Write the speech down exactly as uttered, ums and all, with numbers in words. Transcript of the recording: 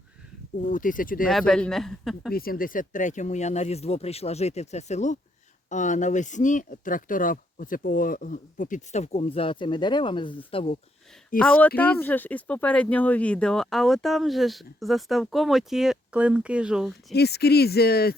У тисяча дев'ятсот вісімдесят третьому я на Різдво прийшла жити в це село, а навесні трактора оце по, по підставком за цими деревами з ставок. І а отам же ж із попереднього відео, а отам же ж за ставком оті клинки жовті. І скрізь.